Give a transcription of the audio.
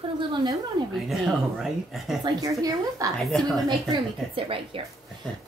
Put a little note on everything. I know, right? It's like you're here with us. So we would make room. You could sit right here.